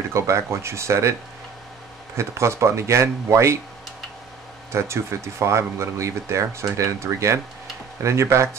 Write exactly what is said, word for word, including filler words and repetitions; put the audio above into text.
To go back once you set it. Hit the plus button again, white. It's at two fifty-five. I'm gonna leave it there. So hit enter again, and then you're back.